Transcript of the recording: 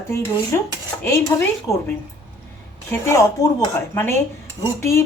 রইল, এইভাবেই করবেন, খেতে অপূর্ব হয়। মানে রুটি।